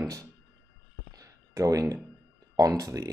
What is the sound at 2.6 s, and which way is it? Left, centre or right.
Speech, right.